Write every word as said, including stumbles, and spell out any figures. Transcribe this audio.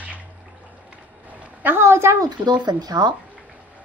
然后加入土豆粉条。